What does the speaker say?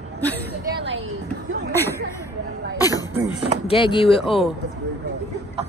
So they're like, Gaggy with all.